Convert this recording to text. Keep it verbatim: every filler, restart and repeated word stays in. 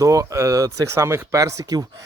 До е, цих самих персиків.